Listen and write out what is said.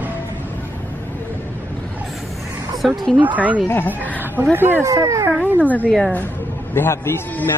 So teeny tiny. Olivia, stop crying, Olivia. They have these.